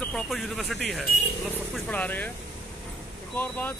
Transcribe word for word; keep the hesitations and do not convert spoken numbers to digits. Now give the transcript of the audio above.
तो proper university है, मतलब सब कुछ पढ़ा रहे हैं। एक और बात।